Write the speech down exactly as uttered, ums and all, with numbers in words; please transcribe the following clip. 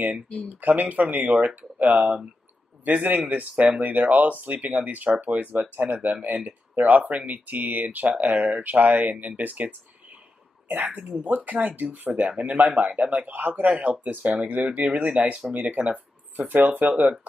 In, Mm. coming from New York, um, visiting this family, they're all sleeping on these charpoys, about ten of them, and they're offering me tea and chai, or chai and, and biscuits. And I'm thinking, what can I do for them? And in my mind, I'm like, how could I help this family? Because it would be really nice for me to kind of fulfill, fill, uh,